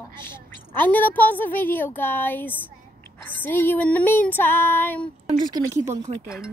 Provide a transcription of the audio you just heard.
I'm gonna pause the video, guys. See you in the meantime. I'm just gonna keep on clicking.